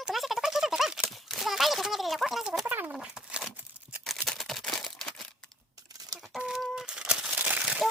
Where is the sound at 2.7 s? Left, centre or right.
Right.